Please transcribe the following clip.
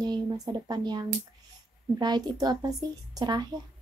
Masa depan yang bright itu apa sih? Cerah ya.